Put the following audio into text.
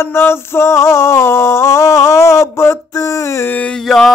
نہ صحبت۔